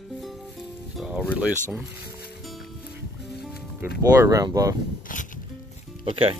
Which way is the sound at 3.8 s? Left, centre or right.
Right.